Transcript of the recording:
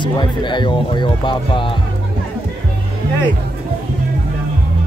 Wife no ɛyɛ ɔyɛ ɔbaa paa.